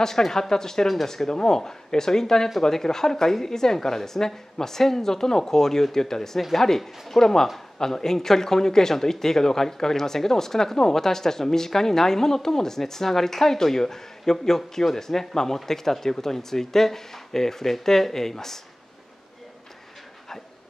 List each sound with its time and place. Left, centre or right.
0.0 s speech: centre